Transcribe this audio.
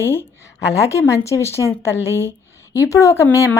అలాగే మంచి విషయం తల్లి. ఇప్పుడు ఒక